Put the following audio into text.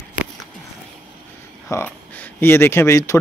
हाँ, ये देखें भाई, थोड़ी।